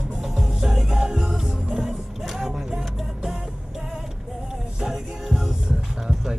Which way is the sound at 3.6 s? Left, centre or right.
Centre.